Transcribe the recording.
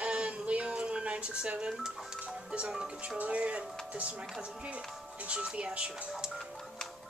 And Leo11967 is on the controller, and this is my cousin Judith, and she's the astronaut.